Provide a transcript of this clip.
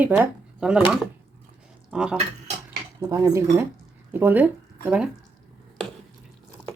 இப்போ திறந்துடலாம். ஆஹா, இந்த பாருங்கள் எப்படி இருக்குன்னு. இப்போ வந்து இதை பாருங்க.